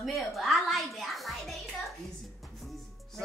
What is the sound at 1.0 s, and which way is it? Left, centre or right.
Music, centre.